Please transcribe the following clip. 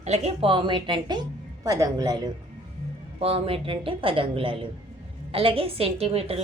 అలాగే పావు మీటర్ అంటే 10 అంగుళాలు, పావు మీటర్ అంటే 10 అంగుళాలు. అలాగే సెంటీమీటర్లు.